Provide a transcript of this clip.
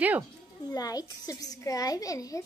Do? Like, subscribe, and hit